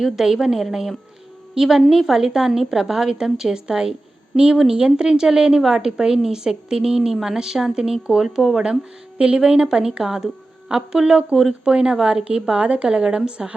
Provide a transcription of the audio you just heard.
దైవ నిర్ణయం. ఇవన్నీ ఫలితాన్ని ప్రభావితం చేస్తాయి. నీవు నియంత్రించలేని వాటిపై నీ శక్తిని, నీ మనశ్శాంతిని కోల్పోవడం తెలివైన పని కాదు. అప్పుల్లో కూరుకుపోయిన వారికి బాధ కలగడం సహజం.